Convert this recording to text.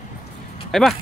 Ahí va.